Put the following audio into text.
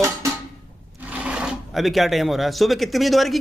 अभी क्या टाइम हो रहा है? सुबह कितने बजे दोबारा की?